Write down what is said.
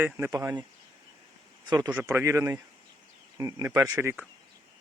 Непогані. Сорт уже провірений, не перший рік.